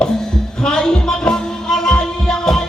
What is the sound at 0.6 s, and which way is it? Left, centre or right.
Music, centre.